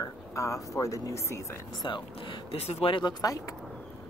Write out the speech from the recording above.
For the new season. So this is what it looks like.